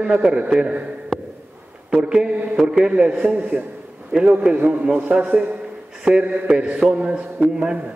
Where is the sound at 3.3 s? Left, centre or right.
Right.